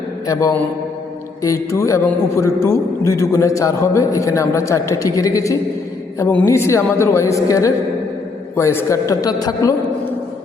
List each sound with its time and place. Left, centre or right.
0.3 s a man's voice: centre